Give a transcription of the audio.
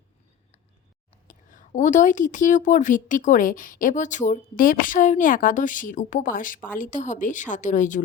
উদয় তিথির উপর ভিত্তি করে এবছর দেবশয়নী একাদশীর উপবাস পালিত হবে 17ই জুলাই।